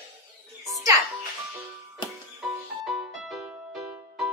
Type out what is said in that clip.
Start.